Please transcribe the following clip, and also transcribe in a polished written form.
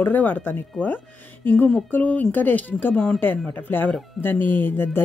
పౌడరే వాడతాను ఎక్కువ. ఇంగు ముక్కలు ఇంకా టేస్ట్ ఇంకా బాగుంటాయి అన్నమాట, ఫ్లేవర్. దాన్ని.